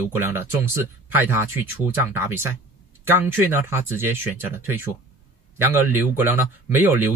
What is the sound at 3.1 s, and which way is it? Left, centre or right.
Speech, centre.